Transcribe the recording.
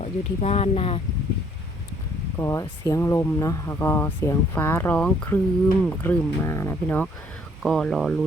อยู่ที่บ้านนะ ก็เสียงลมเนาะแล้วก็เสียงฟ้าร้องครืมครืมมานะพี่น้อง ก็รอลุ้น